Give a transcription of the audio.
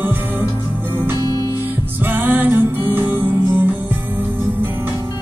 Zwa lokumu.